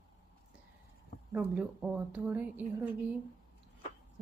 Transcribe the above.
Роблю отвори ігрові.